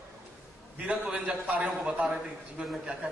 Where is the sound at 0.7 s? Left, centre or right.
Centre.